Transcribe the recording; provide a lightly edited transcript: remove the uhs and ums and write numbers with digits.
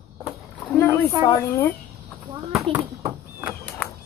I'm not restarting it. Why?